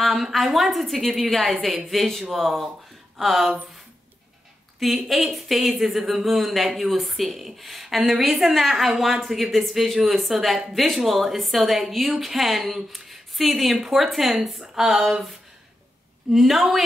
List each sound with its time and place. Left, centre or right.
0.0 s a woman's voice: centre
4.7 s a woman's voice: centre